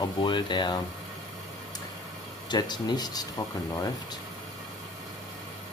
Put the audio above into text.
Obwohl der Jet nicht trocken läuft.